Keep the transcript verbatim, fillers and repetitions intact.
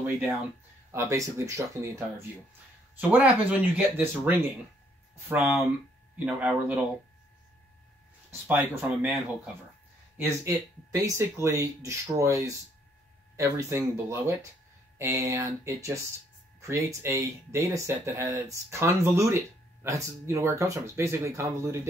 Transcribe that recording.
Way down, uh, basically obstructing the entire view. So what happens when you get this ringing from, you know, our little spike or from a manhole cover is it basically destroys everything below it, and it just creates a data set that has convoluted. That's, you know, where it comes from. It's basically convoluted.